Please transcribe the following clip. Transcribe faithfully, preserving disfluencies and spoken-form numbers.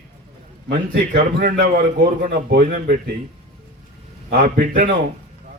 మంచి కడుపు నిండా వారు కోరుకున్న భోజనం పెట్టి ఆ బిడ్డను.